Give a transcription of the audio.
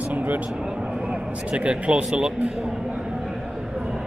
600. Let's take a closer look.